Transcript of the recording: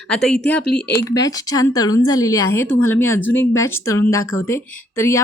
आता इथे आपली एक बॅच छान तळून झालेली आहे. तुम्हाला मी अजून एक बॅच तळून दाखवते. तर या.